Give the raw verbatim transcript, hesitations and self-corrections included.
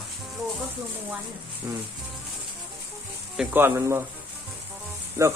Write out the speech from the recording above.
Roll ก็คือม้วน อืม เป็นก้อนมันบ่แล้ว